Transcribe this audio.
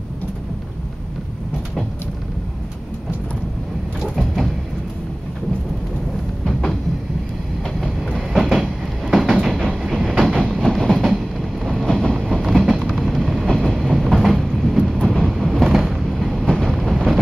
(no speech)